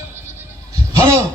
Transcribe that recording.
খাড়া।